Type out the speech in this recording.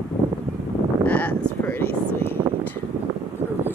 That's pretty sweet.